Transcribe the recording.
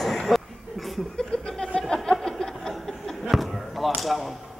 I lost that one.